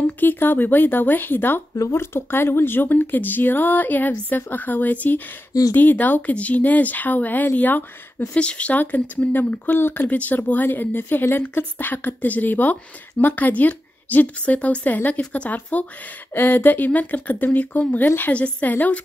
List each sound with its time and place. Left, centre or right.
0.0 s speech: left
5.5 s speech: left
5.8 s speech: left